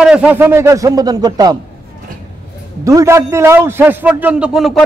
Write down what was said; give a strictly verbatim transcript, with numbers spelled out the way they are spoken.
আরে চাচা সম্বোধন করতাম। দুই ডাক দিলেও শেষ পর্যন্ত কোনো।